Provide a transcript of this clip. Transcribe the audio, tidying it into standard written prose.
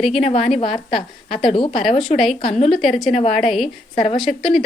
ఎరిగిన వాని వార్త. అతడు పరవశుడై కన్నులు తెరచిన వాడై సర్వశక్తుని.